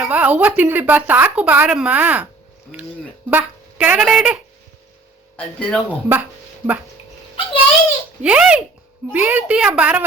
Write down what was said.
ಅವ್ವ ತಿನ್ಲಿ ಬಾ, ಸಾಕು ಬಾರಮ್ಮ, ಬಾ ಕೆಳಗಡೆ ಇಡಿ. ಬಾ ಬಾ, ಏಯ್ ಬೀಳ್ತೀಯ ಬಾರವ.